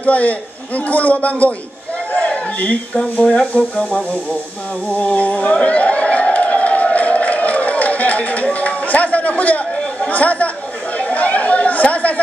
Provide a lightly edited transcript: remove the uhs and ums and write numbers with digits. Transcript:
Aitwaye Mkulu wa Bangoi. Likambo yako kama gogo mao. Sasa unakuja sasa.